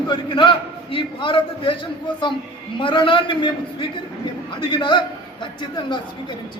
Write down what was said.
దొరికినా ఈ భారతదేశం కోసం మరణాన్ని మేము అడిగినా ఖచ్చితంగా స్వీకరించి.